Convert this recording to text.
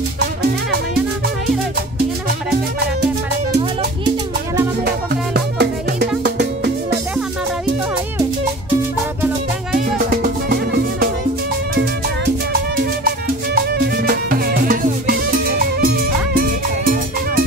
Mañana vamos a ir, oiga. Mañana para que no se los quiten, mañana vamos a ir a comprar las correitas y los deja amarraditos ahí, ¿ve? Para que los tenga ahí, oiga. Mañana vamos a ir. Gracias.